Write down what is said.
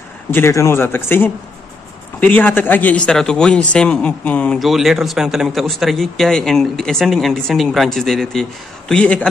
जिलेटिनोजा तक, सही है। फिर यहाँ तक आ गया इस तरह, तो वही सेम जो लेटरल स्पाइनोथैलेमिक था उस तरह ये क्या है, ascending and descending branches दे देती है। तो ये एक।